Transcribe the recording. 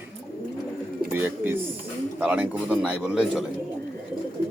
দুই এক piece colouring কবুতর নাই বললেই চলে।